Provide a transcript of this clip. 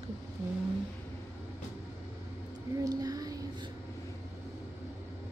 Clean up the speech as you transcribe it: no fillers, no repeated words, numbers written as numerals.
Good boy. You're alive.